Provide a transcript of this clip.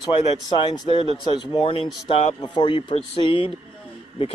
That's why that sign's there that says warning, stop before you proceed. Because